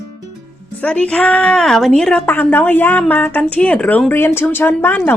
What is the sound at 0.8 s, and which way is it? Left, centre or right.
A woman's voice, centre.